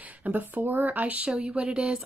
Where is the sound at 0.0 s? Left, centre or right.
Right.